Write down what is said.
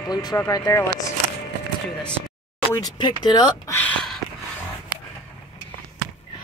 Blue truck right there. Let's do this. We just picked it up.